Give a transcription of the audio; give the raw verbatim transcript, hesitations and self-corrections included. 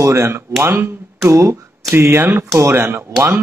Four and one two three and four and one.